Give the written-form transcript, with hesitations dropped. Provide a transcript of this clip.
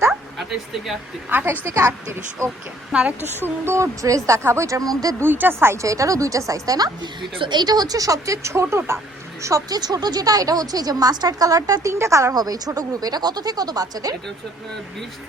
28 থেকে 38। 28 থেকে 38, ওকে। আর একটা সুন্দর ড্রেস দেখাবো, এটার মধ্যে দুইটা সাইজ হয়, এটারও দুইটা সাইজ, তাই না? দুইটা। সো এইটা হচ্ছে সবচেয়ে ছোটটা, সবচেয়ে ছোট যেটা, এটা হচ্ছে এই যে মাস্টার্ড কালারটা, তিনটা কালার হবে এই ছোট গ্রুপে। এটা কত থেকে কত বাচ্চাদের? এটা হচ্ছে আপনার 20।